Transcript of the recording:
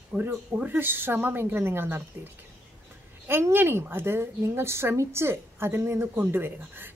ഒരു ശ്രമമെങ്കിലും നിങ്ങൾ നടത്തിയിരിക്കണം. എങ്ങനെയും അത് നിങ്ങൾ ശ്രമിച്ച് അതിൽ നിന്ന് കൊണ്ടുവരിക.